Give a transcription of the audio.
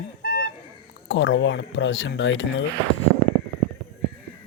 കുറവാണ് ഇപ്രാവശ്യം ഉണ്ടായിരുന്നത്.